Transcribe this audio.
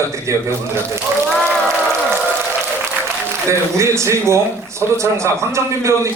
부탁드릴게요, 배우분들한테. 네, 우리의 주인공 서도철 형사 황정민 배우님.